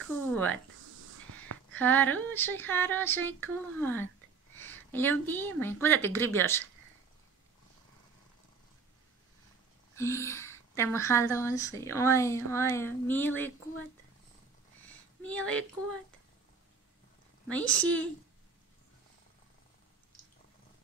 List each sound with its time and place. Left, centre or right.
0.3 s speech: centre
1.0 s a sound: right
1.7 s a woman's voice: centre
9.9 s a woman's voice: centre
15.2 s a woman's voice: centre
17.5 s a woman's voice: centre